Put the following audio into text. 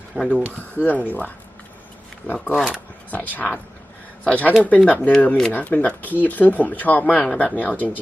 มาดูเครื่องดีกว่า แล้วก็สายชาร์จ สายชาร์จยังเป็นแบบเดิมอยู่นะ เป็นแบบคีบ ซึ่งผมชอบมากนะแบบนี้เอาจริงๆ